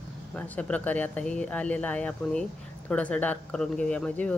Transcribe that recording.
अशा प्रकारे आता हे आलेलं आहे. आपण हे थोडंसं डार्क करून घेऊया, म्हणजे.